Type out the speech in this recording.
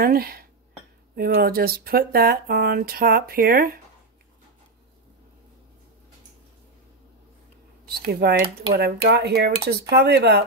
And we will just put that on top here. Just divide what I've got here, which is probably about